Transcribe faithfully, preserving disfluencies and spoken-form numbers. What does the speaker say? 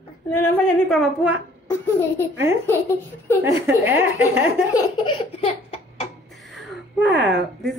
Unafanya nini kwa mapua? Eh? Wow, this.